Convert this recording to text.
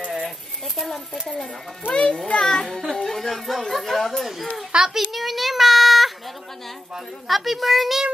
Teka lang, teka lang. What is that? Happy New Year, Ma! Meron ka na? Happy New Year,